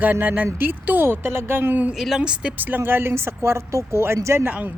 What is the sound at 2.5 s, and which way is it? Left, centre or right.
Speech, right.